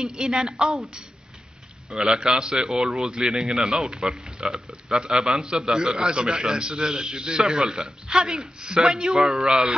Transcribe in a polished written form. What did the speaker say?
In and out. Well, I can't say all roads leading in and out, but that I've answered that at this commission several times. When you Several.